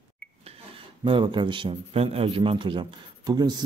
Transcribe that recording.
Merhaba kardeşlerim, ben Ercüment Hocam. Bugün